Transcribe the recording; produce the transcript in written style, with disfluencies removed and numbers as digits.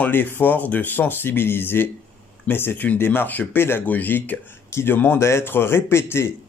L'effort de sensibiliser, mais c'est une démarche pédagogique qui demande à être répétée.